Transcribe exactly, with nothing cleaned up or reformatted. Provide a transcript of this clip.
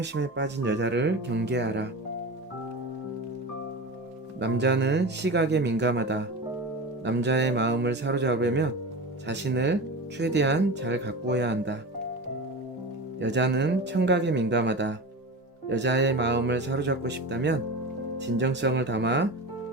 심에 빠진 여자를 경계하라. 남자는 시각에 민감하다. 남자의 마음을 사로잡으려면 자신을 최대한 잘 가꾸어야 한다. 여자는 청각에 민감하다. 여자의 마음을 사로잡고 싶다면 진정성을 담아.